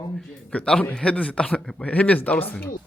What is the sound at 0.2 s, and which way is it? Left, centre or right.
A man's voice, centre.